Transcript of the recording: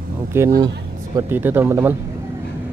Mungkin seperti itu teman-teman.